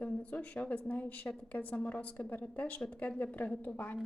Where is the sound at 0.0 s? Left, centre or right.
Left.